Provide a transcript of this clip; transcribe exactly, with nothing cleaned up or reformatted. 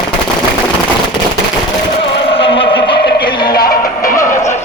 मजबूत किल्ला.